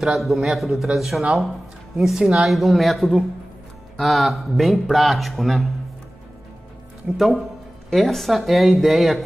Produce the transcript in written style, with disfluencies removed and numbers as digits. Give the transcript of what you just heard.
do método tradicional, ensinar aí de um método bem prático, né? Então, essa é a ideia.